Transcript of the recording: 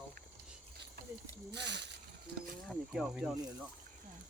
บ่ได้ซื้อมา นี่แก้ว แก้วนี่เนาะ จ้ะ